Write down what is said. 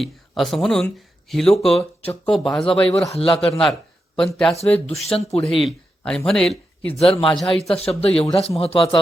असं म्हणून ही लोक चक्क बाळजाबाईवर हल्ला करणार. पण त्याच वेळेस दुष्यंत पुढे येईल आणि म्हणेल की जर माझ्या आईचा शब्द एवढाच महत्वाचा.